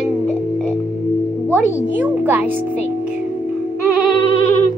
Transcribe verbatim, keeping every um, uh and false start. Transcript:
And uh, what do you guys think? Mm.